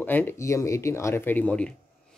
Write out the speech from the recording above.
and EM18 RFID module.